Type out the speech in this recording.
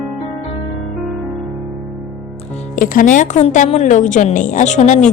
এখানে এখন তেমন লোকজন নেই, আর সোনা।